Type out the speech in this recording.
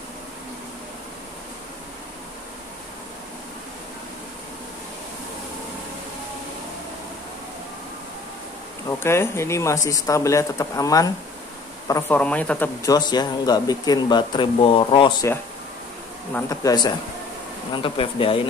Oke, ini masih stabil ya, tetap aman. Performanya tetap jos ya, nggak bikin baterai boros ya. Mantap guys ya. Mantap FDA ini.